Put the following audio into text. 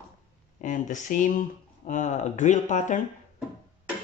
And the same grill pattern.